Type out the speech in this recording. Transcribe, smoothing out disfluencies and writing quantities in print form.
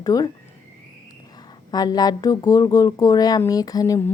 আর লাড্ডু গোল গোল করে আমি এখানে।